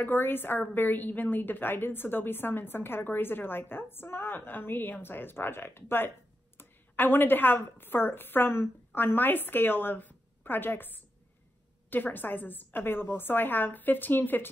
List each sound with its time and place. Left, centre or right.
0.0 s a woman's voice: left